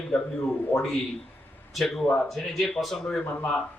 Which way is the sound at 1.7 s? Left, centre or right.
Centre.